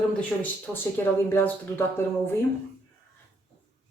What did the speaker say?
Da şöyle toz şeker alayım, birazcık da dudaklarımı ovayım.